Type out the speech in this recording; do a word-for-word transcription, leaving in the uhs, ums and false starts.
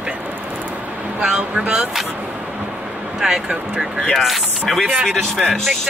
Well, we're both Diet Coke drinkers. Yes, and we have yeah. Swedish Fish.